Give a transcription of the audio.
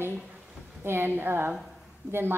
And then my